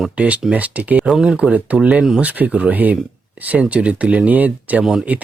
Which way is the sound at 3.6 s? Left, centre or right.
Right.